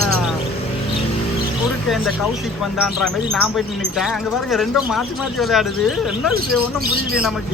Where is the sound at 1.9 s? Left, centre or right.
Centre.